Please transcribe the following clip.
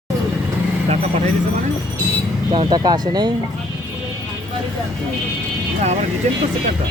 টাকা পাঠিয়ে দিয়েছে মানে? কেন, টাকা আসে নাই? না, আমার রিটার্ন করছে টাকা।